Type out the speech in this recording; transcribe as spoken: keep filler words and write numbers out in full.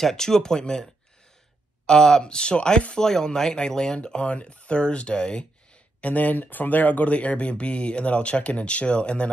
Tattoo appointment. Um, so I fly all night and I land on Thursday. And then from there, I'll go to the Airbnb and then I'll check in and chill. And then